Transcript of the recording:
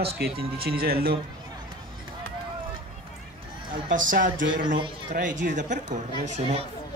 Skating di Cinisello. Al passaggio erano tre giri da percorrere, sono